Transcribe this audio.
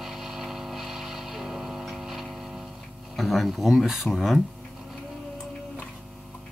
Also ein Brummen ist zu hören.